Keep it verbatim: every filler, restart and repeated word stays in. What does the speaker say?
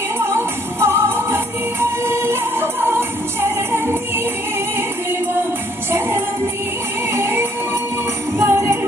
പാർവതി വല്ലഭ ശരണം നീയേ ദേവ, ശരണം നീയേ.